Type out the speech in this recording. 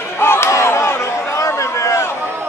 Uh-oh, no, don't put an arm in there.